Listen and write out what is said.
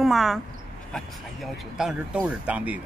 吗？还要求，当时都是当地的。